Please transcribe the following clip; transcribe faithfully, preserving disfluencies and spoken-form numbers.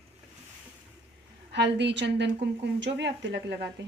हल्दी, चंदन, कुमकुम जो भी आप तिलक लगाते हैं।